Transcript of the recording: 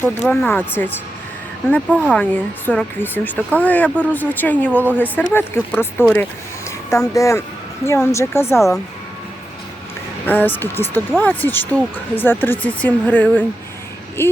112. Непогані 48 штук. Але я беру звичайні вологі серветки в просторі, там, де я вам вже казала, скільки 120 штук за 37 гривень.